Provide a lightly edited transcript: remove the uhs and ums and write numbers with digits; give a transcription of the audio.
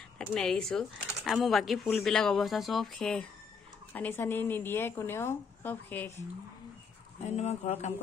তাক নেৰিছোঁ। আৰু মোৰ বাকী ফুলবিলাক অৱস্থা চব শেষ, পানী চানী নিদিয়ে কোনেও, চব শেষ। মই ঘৰৰ কাম।